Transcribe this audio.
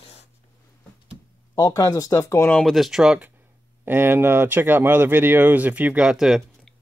All kinds of stuff going on with this truck. And check out my other videos if you've got the